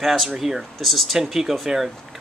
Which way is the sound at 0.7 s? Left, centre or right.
Centre.